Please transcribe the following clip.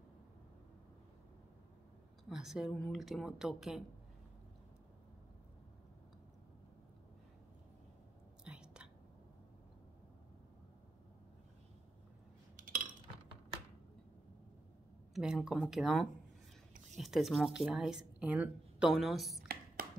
Hacer un último toque. Ahí está. Vean cómo quedó este smokey eyes en tonos.